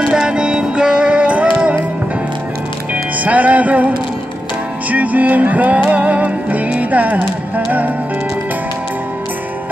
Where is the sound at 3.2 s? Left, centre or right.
Right.